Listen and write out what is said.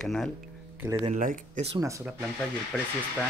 Canal, que le den like. Es una sola planta y el precio está